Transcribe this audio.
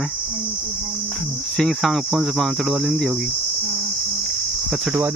हाँ जी, हाँ जी। सींग सांग पूंछ पांच चढ़वा लेंदी होगी। हाँ। छुटवा।